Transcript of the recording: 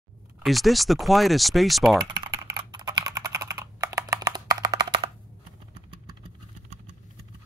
Is this the quietest spacebar?